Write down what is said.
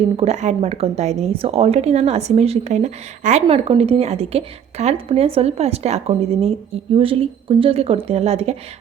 ಕೂಡ ಆ್ಯಡ್ ಮಾಡ್ಕೊತಾ ಇದ್ದೀನಿ. ಸೊ ಆಲ್ರೆಡಿ ನಾನು ಹಸಿಮೆಣ್ಸಿನ್ಕಾಯಿನ ಆ್ಯಡ್ ಮಾಡ್ಕೊಂಡಿದ್ದೀನಿ, ಅದಕ್ಕೆ ಖಾರದ ಪುಡಿನ ಸ್ವಲ್ಪ ಅಷ್ಟೇ ಹಾಕ್ಕೊಂಡಿದ್ದೀನಿ. ಯೂಶ್ವಲಿ ಕುಂಜಲ್ಗೆ ಕೊಡ್ತೀನಲ್ಲ, ಅದಕ್ಕೆ.